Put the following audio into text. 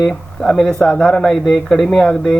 ಆಮೇಲೆ ಸಾಧಾರಣ ಇದೆ, ಕಡಿಮೆ ಆಗದೆ.